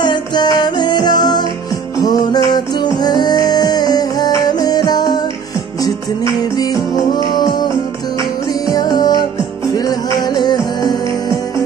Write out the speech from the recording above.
तय मेरा होना तुम्हें है मेरा, जितनी भी हो दूरियां फिलहाल है।